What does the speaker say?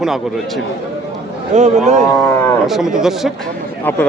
আগর রয়েছে। সম্মানিত দর্শক, আপনারা।